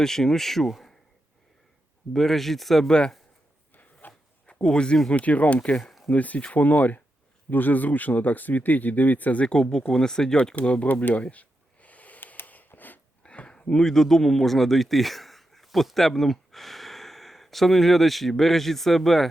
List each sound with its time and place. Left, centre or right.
0.0 s speech: centre
2.1 s speech: centre
4.0 s a sound: left
4.6 s speech: centre
5.1 s speech: left; by 10.3 s centre
10.5 s speech: left
11.2 s a sound: left
13.2 s a man's voice: left; by 19.3 s centre